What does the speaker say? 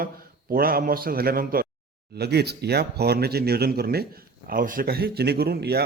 पोळा अमावस्या झाल्यानंतर लगेच या फवारणीचे नियोजन करणे आवश्यक आहे, जेणेकरून या.